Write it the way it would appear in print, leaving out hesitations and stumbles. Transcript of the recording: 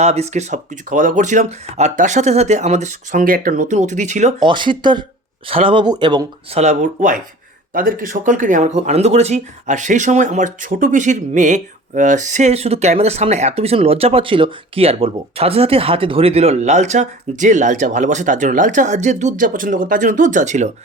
Biscuit সব কিছু খাওয়া দাওয়া করছিলাম। আর তার সাথে সাথে আমাদের সঙ্গে একটা নতুন অতিথি ছিল, অসিতার শালাবাবু এবং শালাবাবুর ওয়াইফ। তাদেরকে সকলকে নিয়ে আমরা খুব আনন্দ করেছি। আর সেই সময় আমার ছোটো পিসির মেয়ে, সে শুধু ক্যামেরার সামনে এত ভীষণ লজ্জা পাচ্ছিল কি আর বলবো। সাথে সাথে হাতে ধরে দিল লাল চা। যে লাল চা ভালোবাসে তার জন্য লাল চা, আর যে দুধ চা পছন্দ করে তার জন্য দুধ চা ছিল।